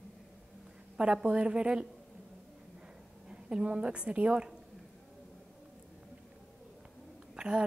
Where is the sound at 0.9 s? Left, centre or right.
Centre.